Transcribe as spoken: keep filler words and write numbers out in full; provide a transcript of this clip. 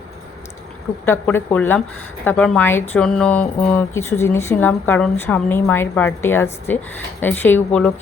টুকটাক করে করলাম। তারপর মায়ের জন্য কিছু জিনিস নিলাম, কারণ সামনেই মায়ের বার্থডে আসছে, সেই উপলক্ষে।